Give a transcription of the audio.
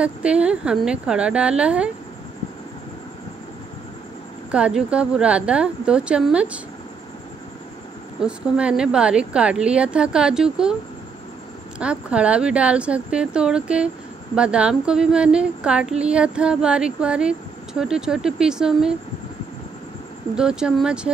सकते हैं हमने खड़ा डाला है। काजू का बुरादा 2 चम्मच, उसको मैंने बारीक काट लिया था काजू को। आप खड़ा भी डाल सकते हैं तोड़ के। बादाम को भी मैंने काट लिया था बारीक बारीक छोटे छोटे पीसों में, 2 चम्मच है।